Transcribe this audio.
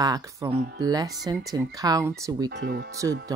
Back from Blessington, County Wicklow to